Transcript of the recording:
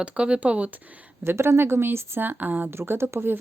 Dodatkowy powód wybranego miejsca, a druga dopowie.